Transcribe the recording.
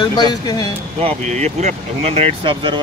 भाई इसके हैं। तो अब ये पूरे human rights observer.